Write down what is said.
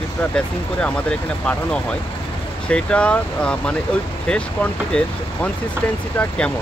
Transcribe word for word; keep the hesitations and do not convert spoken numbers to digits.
Basin করে আমাদের এখানে পাঠানো হয়, সেটা মানে ওই ফ্রেশ কনক্রিটের কনসিস্টেন্সিটা কেমন।